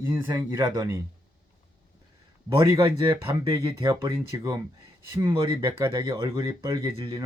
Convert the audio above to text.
인생이라더니. 머리가 이제 반백이 되어버린 지금 흰머리 몇 가닥에 얼굴이 빨개질리는.